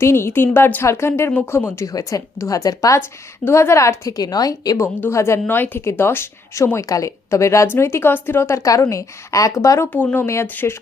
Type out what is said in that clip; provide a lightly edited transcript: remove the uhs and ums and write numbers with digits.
তিনি তিনবার ঝাড়খণ্ডের মুখ্যমন্ত্রী হয়েছেন, 2005, 2008 থেকে 9 এবং 2009 থেকে 10 সময়কালে। তবে রাজনৈতিক অস্থিরতার কারণে একবারও পূর্ণ মেয়াদ শেষ।